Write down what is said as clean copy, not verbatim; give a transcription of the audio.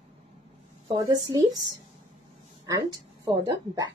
For the sleeves and for the back.